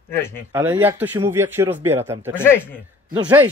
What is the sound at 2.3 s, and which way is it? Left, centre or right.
Speech, centre.